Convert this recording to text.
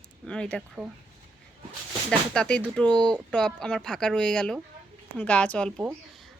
এই দেখো দেখো, তাতেই দুটো টব আমার ফাঁকা রয়ে গেল, গাছ অল্প।